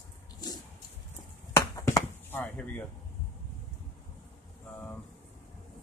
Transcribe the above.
All right, here we go.